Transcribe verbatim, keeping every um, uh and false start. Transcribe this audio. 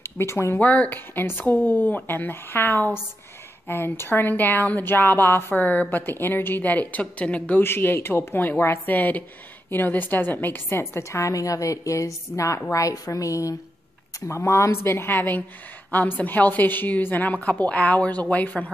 Between work and school and the house and turning down the job offer, but the energy that it took to negotiate to a point where I said, you know, this doesn't make sense. The timing of it is not right for me. My mom's been having, um, some health issues, and I'm a couple hours away from her.